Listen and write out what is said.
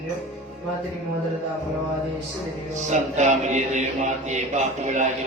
ಮತ್ತು ನಿಮ್ಮ ಉದರದ ಫಲವಾದ ಯೇಸು ಧನ್ಯರು. ಸಂತ ಮರಿಯ ದೇವಮಾತೆಯೇ, ಪಾಪಿಗಳಾಗಿರುವ.